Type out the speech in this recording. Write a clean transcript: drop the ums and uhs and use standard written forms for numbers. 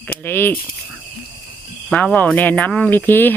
ก็เลย มาเว้าแนะนำวิธี